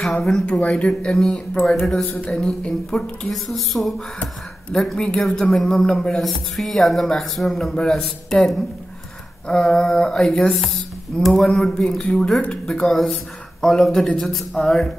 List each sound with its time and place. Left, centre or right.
0.0 s speech: centre
0.5 s speech: left
1.2 s a sound: centre
1.8 s speech: centre
2.0 s speech: left
2.4 s speech: centre
9.5 s a sound: centre
12.8 s speech: centre